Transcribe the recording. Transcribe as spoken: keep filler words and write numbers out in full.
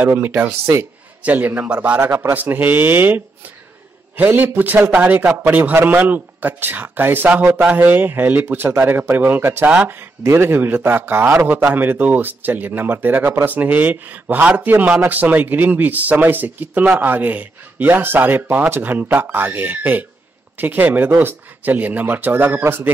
Pyrometer से। चलिए number बारह का प्रश्न है, हेली पुच्छल तारे का परिभ्रमण कक्षा कैसा होता है? हेली पुच्छल तारे का परिभ्रमण कक्षा दीर्घवृत्ताकार होता है मेरे दोस्त। चलिए नंबर तेरह का प्रश्न है, भारतीय मानक समय ग्रीनविच समय से कितना आगे है? यह साढ़े पांच घंटा आगे है। ठीक है मेरे दोस्त। चलिए नंबर चौदह का प्रश्न।